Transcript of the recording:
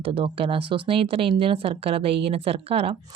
ಓಕೆನಾ? ಸೊ ಸ್ನೇಹಿತರೆ, ಹಿಂದಿನ ಸರ್ಕಾರದ ಈಗಿನ ಸರ್ಕಾರ.